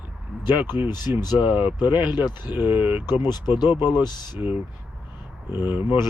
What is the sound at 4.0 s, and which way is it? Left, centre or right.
Speech, left.